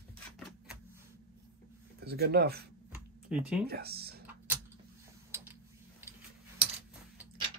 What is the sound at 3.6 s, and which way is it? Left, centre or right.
Speech, right.